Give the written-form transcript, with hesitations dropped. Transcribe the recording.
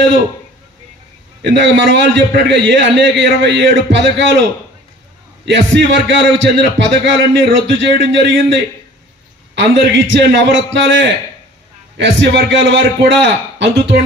లేదు. ఇందాక మన వాళ్ళు చెప్పినట్టుగా అనేక 27 పథకాలు ఎస్సీ వర్గాలకు చెందిన పథకాలన్నీ రద్దు చేయడం జరిగింది. అందరికి ఇచ్చే నవరత్నాలే ఎస్సీ వర్గాల వారికి కూడా అందుతూ.